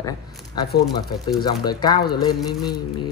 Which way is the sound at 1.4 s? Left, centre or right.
Centre.